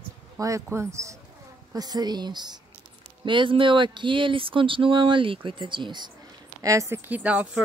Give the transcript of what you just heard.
Olha quantos passarinhos. Mesmo eu aqui, eles continuam ali, coitadinhos. Essa aqui dá uma flor.